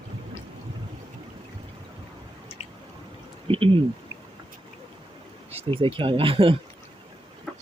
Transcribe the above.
İşte zeka ya.